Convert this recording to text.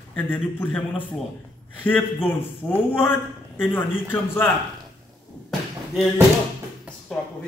And then you put him on the floor. Hip going forward and your knee comes up. There you go. Stop over.